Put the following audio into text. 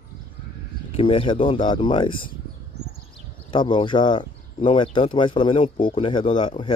Aqui meio arredondado, mas tá bom, já não é tanto, mas pelo menos é um pouco, né?